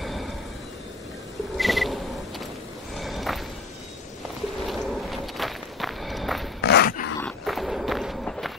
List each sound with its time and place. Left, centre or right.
0.0 s vehicle: centre
1.6 s a sound: centre
3.0 s music: centre
4.6 s walk: centre
6.6 s dog: left
7.2 s walk: centre